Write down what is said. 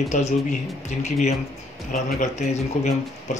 देवता जो भी हैं, जिनकी भी हम आराधना करते हैं, जिनको भी हम।